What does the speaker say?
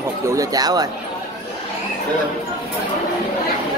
Phục vụ cho cháu rồi.